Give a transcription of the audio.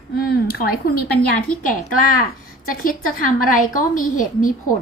ขอให้คุณมีปัญญาที่แก่กล้า จะคิดจะทำอะไรก็มีเหตุมีผล